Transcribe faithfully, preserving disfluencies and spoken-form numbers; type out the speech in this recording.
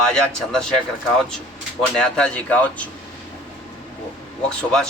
ఆజాద్ చంద్రశేఖర్ కావచ్చు, ఓ నేతాజీ కావచ్చు, ఒక సుభాష్.